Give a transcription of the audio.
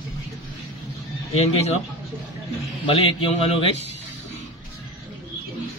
Ayan guys, oh. Maliit yung ano guys.